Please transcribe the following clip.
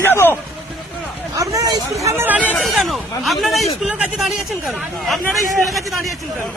যাবো। আপনারা স্কুল সামনে দাঁড়িয়েছেন কেন? আপনারা স্কুলের কাছে দাঁড়িয়েছেন কেন? আপনারা স্কুলের কাছে দাঁড়িয়েছেন কেন?